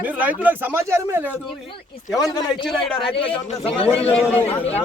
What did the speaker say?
మీరు రైతులకు సమాచారమే లేదు. ఎవరికైనా ఇచ్చిరా? ఈడ రైతులకు ఎవరికైనా సమాచారం?